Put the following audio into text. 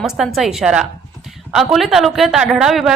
ग्रामस्थांचा इशारा. अकोले तालुक्यात आढळा विभाग.